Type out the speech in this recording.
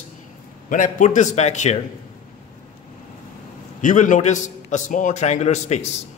When I put this back here, you will notice a small triangular space.